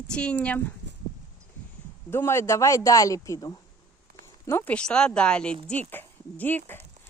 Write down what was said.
Цвітінням. Думаю, давай далі піду. Ну, пішла далі. Дік, Дік.